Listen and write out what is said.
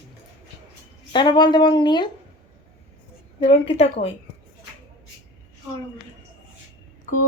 তারা বল দেবাং নীল, দেবাঙ্কিতা কই?